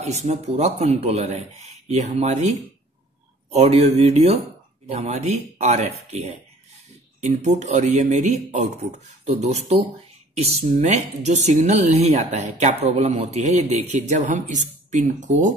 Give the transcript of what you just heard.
इसमें पूरा कंट्रोलर है। ये हमारी ऑडियो वीडियो हमारी RF की है इनपुट और ये मेरी आउटपुट। तो दोस्तों इसमें जो सिग्नल नहीं आता है, क्या प्रॉब्लम होती है ये देखिए। जब हम इस पिन को